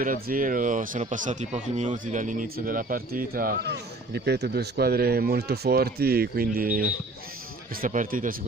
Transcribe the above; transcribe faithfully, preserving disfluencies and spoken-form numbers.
zero a zero, sono passati pochi minuti dall'inizio della partita, ripeto, due squadre molto forti, quindi questa partita sicuramente.